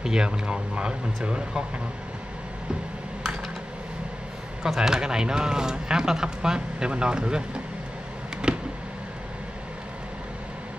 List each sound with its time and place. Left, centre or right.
0.0 s speech: centre
0.5 s speech: right
4.7 s speech: centre
8.5 s a sound: right